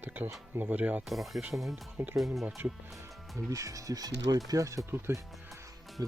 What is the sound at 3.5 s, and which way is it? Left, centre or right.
Speech, right.